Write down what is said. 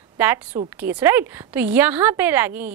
That suitcase, right? तो यहाँ पे लैगिंग।